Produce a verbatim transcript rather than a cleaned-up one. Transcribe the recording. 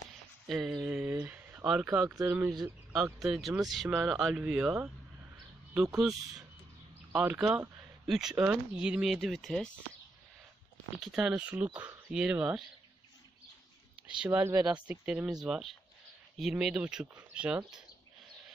Ee, arka aktarımcı, aktarıcımız Shimano Alivio. dokuz arka, üç ön, yirmi yedi vites. iki tane suluk yeri var. Şival ve lastiklerimiz var. yirmi yedi buçuk jant.